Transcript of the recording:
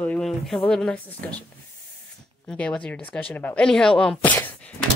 We have a little nice discussion. Okay, what's your discussion about? Anyhow.